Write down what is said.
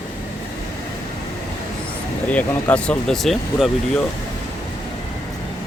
গাড়ি এখনো কাজ চলতেছে, পুরো ভিডিও।